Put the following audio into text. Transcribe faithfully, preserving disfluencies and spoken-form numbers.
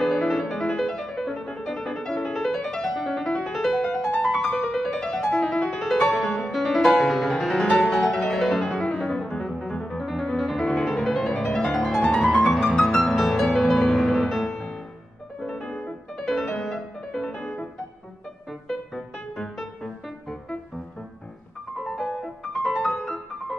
(no speech)